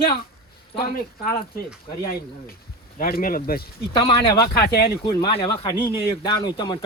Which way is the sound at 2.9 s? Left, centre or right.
Left.